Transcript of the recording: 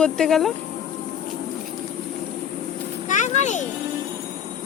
করতে গেল? কার ঘরে?